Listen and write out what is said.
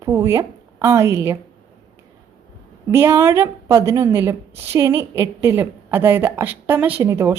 പൂയം, ആയില്യം. വ്യാഴം 11-ലും ശനി 8-ലും, അതായത് അഷ്ടമ ശനി.